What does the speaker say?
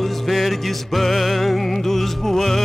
Os verdes bandos voando.